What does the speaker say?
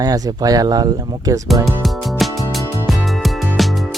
અહીંયા છે ભાયાલાલ ને મુકેશભાઈ.